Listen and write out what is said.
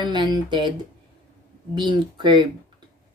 Fermented bean curd.